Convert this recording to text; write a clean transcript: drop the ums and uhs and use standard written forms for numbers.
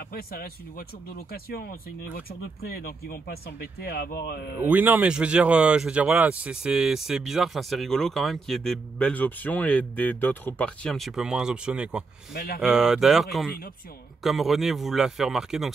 Après, ça reste une voiture de location, c'est une voiture de prêt, donc ils vont pas s'embêter à avoir. Oui, non, mais je veux dire, voilà, c'est bizarre, enfin c'est rigolo quand même qu'il y ait des belles options et d'autres parties un petit peu moins optionnées, quoi. D'ailleurs, une option, hein. Comme René vous l'a fait remarquer, donc.